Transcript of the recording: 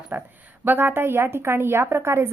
बघा आता या ठिकाणी या प्रकारे.